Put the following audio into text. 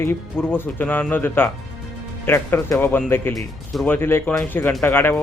पूर्वसूचना न देता ट्रॅक्टर सेवा बंद केली. सुरुवातीला 79 घंटा गाड्या.